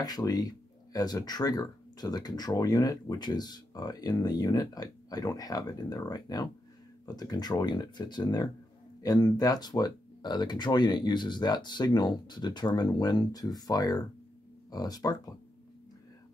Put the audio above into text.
Actually, as a trigger to the control unit, which is in the unit. I don't have it in there right now, but the control unit fits in there. And that's what the control unit uses, that signal to determine when to fire a spark plug.